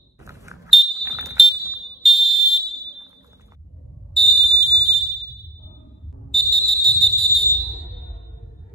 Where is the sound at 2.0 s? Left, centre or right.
Centre.